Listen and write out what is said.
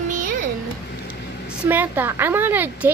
Me in. Samantha, I'm on a date.